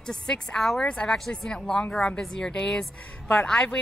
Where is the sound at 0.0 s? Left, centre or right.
Centre.